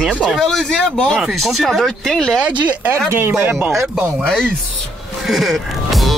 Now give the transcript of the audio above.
É bom. Se tiver luzinha é bom, mano, filho. Computador tem LED, é gamer, é bom. É bom, é isso.